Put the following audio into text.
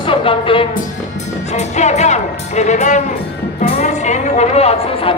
宋江阵是正港摕著咱无形文化资产。